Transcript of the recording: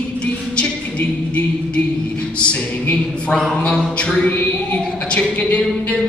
Dee, chickadee dee dee, singing from a tree, a chickadim dim.